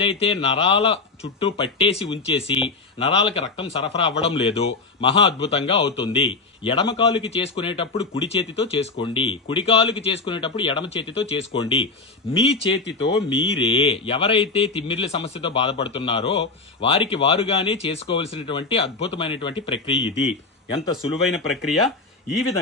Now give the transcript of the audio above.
ఏదైతే నరాల చుట్టూ పట్టేసి ఉంచేసి నరాలకి రక్తం సరఫరా అవ్వడం లేదో మహా అద్భుతంగా అవుతుంది. ఎడమ కాలుకి చేసుకునేటప్పుడు కుడి చేతితో చేసుకోండి, కుడి కాలుకి చేసుకునేటప్పుడు ఎడమ చేతితో చేసుకోండి. మీ చేతితో మీరే ఎవరైతే తిమ్మిర్ల సమస్యతో బాధపడుతున్నారో వారికి వారుగానే చేసుకోవాల్సినటువంటి అద్భుతమైనటువంటి ప్రక్రియ ఇది. ఎంత సులువైన ప్రక్రియ. ఈ విధంగా.